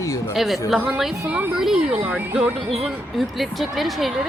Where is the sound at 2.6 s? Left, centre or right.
Centre.